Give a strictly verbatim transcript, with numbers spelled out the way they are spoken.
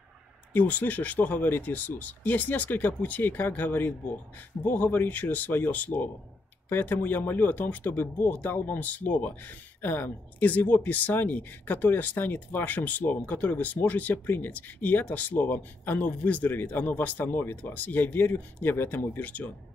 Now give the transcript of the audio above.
И услышать, что говорит Иисус. Есть несколько путей, как говорит Бог. Бог говорит через свое Слово. Поэтому я молю о том, чтобы Бог дал вам Слово э, из Его Писаний, которое станет вашим Словом, которое вы сможете принять. И это Слово, оно выздоровит, оно восстановит вас. Я верю, я в этом убежден.